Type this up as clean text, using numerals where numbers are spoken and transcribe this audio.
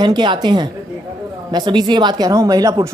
पहन के आते हैं, मैं सभी से ये बात कह रहा हूँ, महिला पुरुष।